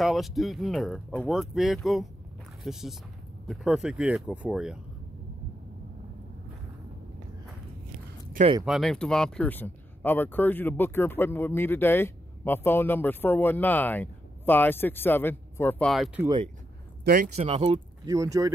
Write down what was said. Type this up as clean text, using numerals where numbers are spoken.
College student or a work vehicle, this is the perfect vehicle for you. Okay, my name's Devon Pearson. I would encourage you to book your appointment with me today. My phone number is 419-567-4528. Thanks, and I hope you enjoyed.